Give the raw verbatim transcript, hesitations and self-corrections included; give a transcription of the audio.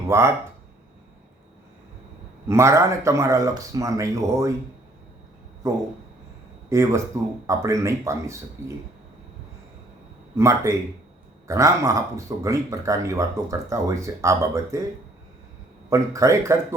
વાત મારા ને તમારા લક્ષમાં નહીં હોય તો એ વસ્તુ આપણે નહીં પામી શકીએ. માટે ઘણા મહાપુરુષો ઘણી પ્રકારની વાતો કરતા હોય છે આ બાબતે, પણ ખરેખર તો.